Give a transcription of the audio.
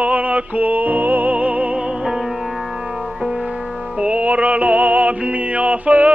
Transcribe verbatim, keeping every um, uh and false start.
Ancor por la mia.